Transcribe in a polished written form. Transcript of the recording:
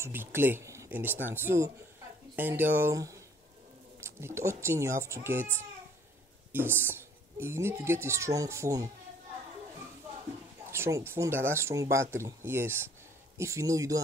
To be clear, you understand? So, and the third thing you have to get is you need to get a strong phone that has strong battery. Yes, if you know you don't.